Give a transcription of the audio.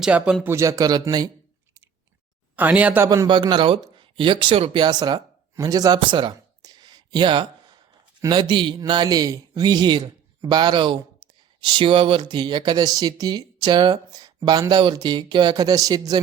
आपण पूजा करत नाही. आणि आता आपण बघणार आहोत यक्षरूपी आसरा म्हणजेच अप्सरा. ह्या नदी, नाले, विहीर, बारव, शिवावरती, एखाद्या शेतीच्या बांधावरती किंवा एखाद्या शेतजमीन.